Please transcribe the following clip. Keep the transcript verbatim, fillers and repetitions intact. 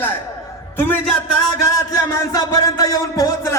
तुम्ही ज्या तळागाळातल्या माणसापर्यंत येऊन पोहोचला.